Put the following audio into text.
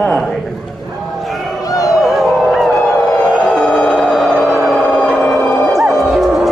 9.